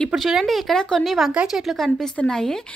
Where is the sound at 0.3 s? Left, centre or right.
Centre.